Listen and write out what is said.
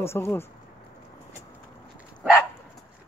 Los ojos.